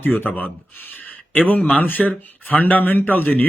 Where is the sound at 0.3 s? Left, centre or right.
Left.